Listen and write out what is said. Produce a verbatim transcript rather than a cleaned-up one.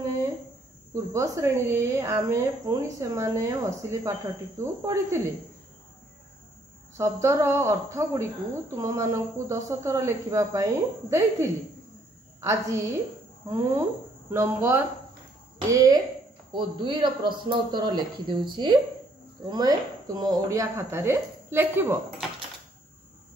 ପୂର୍ବ ଶ୍ରେଣୀରେ ଆମେ ପୁଣି ସେମାନେ ହସିଲେ ପାଠଟିକୁ ପଢ଼ିଥିଲେ। ଶବ୍ଦର ଅର୍ଥ ଗୁଡ଼ିକୁ ତୁମମାନଙ୍କୁ ଦଶ ଥର ଲେଖିବା ପାଇଁ ଦେଇଥିଲି। ଆଜି ମୁଁ ନମ୍ବର ଏକ ଓ ଦୁଇର ପ୍ରଶ୍ନ ଉତ୍ତର ଲେଖିଦେଉଛି, ତୁମେ ତୁମ ଓଡ଼ିଆ ଖାତାରେ ଲେଖିବ।